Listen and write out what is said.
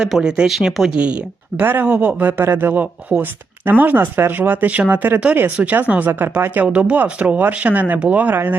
Політичні події. Берегово випередило Хуст. Не можна стверджувати, що на території сучасного Закарпаття у добу Австро-Угорщини не було гральних.